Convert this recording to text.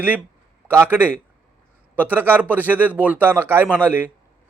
दिलीप काकडे पत्रकार परिषदेत बोलताना काय म्हणाले?